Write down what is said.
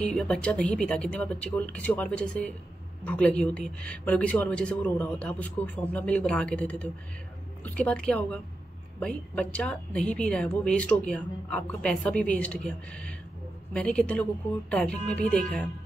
या बच्चा नहीं पीता, कितने बार बच्चे को किसी और वजह से भूख लगी होती है, मतलब किसी और वजह से वो रो रहा होता है, आप उसको फॉर्मूला मिल्क बना के दे देते हो, उसके बाद क्या होगा भाई, बच्चा नहीं पी रहा है, वो वेस्ट हो गया, आपका पैसा भी वेस्ट गया। मैंने कितने लोगों को ट्रैवलिंग में भी देखा है।